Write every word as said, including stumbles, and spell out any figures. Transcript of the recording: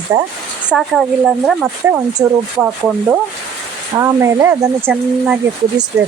ಸಾಕಾಗಿಲ್ಲ ಅಂದರೆ ಮತ್ತೆ ಒಂಚೂರು ಉಪ್ಪು ಹಾಕ್ಕೊಂಡು ಆಮೇಲೆ ಅದನ್ನು ಚೆನ್ನಾಗಿ ಕುದಿಸಬೇಕು.